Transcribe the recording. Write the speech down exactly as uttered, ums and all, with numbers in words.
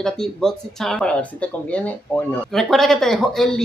A ti BoxyCharm para ver si te conviene o no. Recuerda que te dejo el link.